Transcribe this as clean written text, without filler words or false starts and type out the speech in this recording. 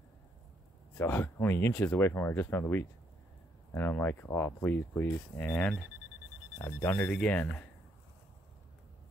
So only inches away from where I just found the wheat. And I'm like, oh, please, please. And I've done it again.